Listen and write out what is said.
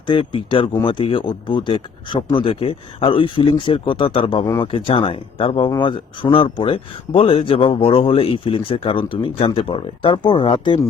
Peter ঘুমাতে গিয়ে অদ্ভুত এক স্বপ্ন দেখে আর ওই ফিলিংসের কথা তার বাবা মাকে জানায়। তার বাবা মা শোনার পরে বলে যে বাবা, বড় হলে এই ফিলিংসের কারণ তুমি জানতে পারবে। তারপর রাতে।